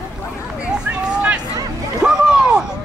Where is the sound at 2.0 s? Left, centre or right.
Centre.